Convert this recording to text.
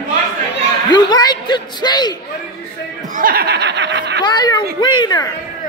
You like to cheat! What did you say before? Spider Wiener!